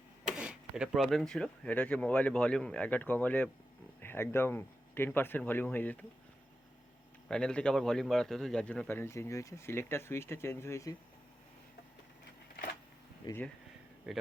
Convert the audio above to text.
এটা প্রবলেম ছিল, এটা হচ্ছে মোবাইলে ভলিউম এক কমালে একদম 10% ভলিউম হয়ে যেত, প্যানেল থেকে আবার ভলিউম বাড়াতে হতো, যার জন্য প্যানেল চেঞ্জ হয়েছে। সিলেক্টার সুইচটা চেঞ্জ হয়েছে, এই যে। এটা।